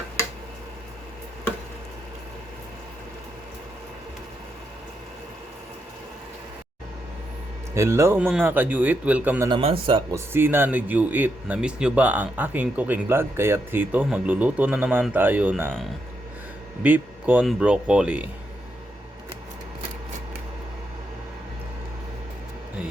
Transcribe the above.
Hello mga ka-Juit! Welcome na naman sa Kusina ni Juit. Na-miss nyo ba ang aking cooking vlog? Kaya't hito, magluluto na naman tayo ng beef con broccoli.